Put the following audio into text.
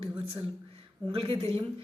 Yourself. உங்களுக்கே தெரியும்.